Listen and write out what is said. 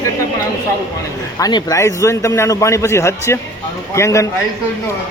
કરતાં પણ આનું સારું પાણી હોય. આની પ્રાઇસ જોઈને તમને આનું પાણી પછી હદ છે કેંગન? પ્રાઇસ જ ન.